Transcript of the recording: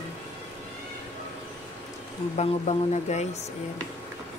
Ang bango-bango na guys. Ayan.